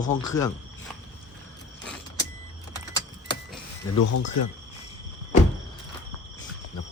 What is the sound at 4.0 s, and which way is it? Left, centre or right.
Speech, left.